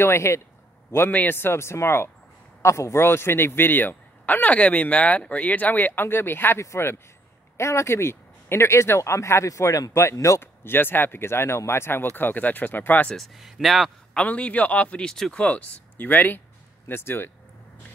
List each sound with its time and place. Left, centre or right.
0.0 s speech: left
0.9 s speech: left
10.4 s speech: left
13.1 s speech: centre
14.1 s speech: centre
15.0 s speech: centre
15.3 s speech: left